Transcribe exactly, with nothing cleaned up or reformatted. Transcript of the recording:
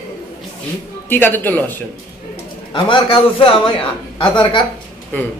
কি কাজের জন্য আসছেন? আমার কাজ হচ্ছে আমার আধার কার্ড। হুম।